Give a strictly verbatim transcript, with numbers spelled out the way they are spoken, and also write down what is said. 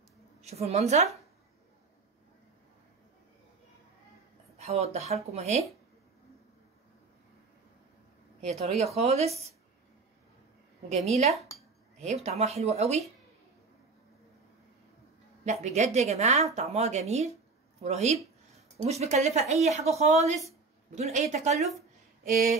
شوفوا المنظر، هوضحها لكم اهي. هي طرية خالص وجميلة اهي، وطعمها حلو قوي. لا بجد يا جماعة طعمها جميل ورهيب، ومش مكلفة اي حاجة خالص، بدون اي تكلف. إيه.